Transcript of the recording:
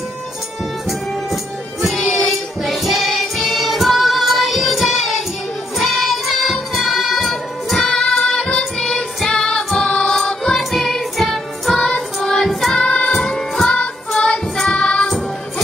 Вифлеємі во Юдеї, народився, воплотився, Господь сам, Господь сам.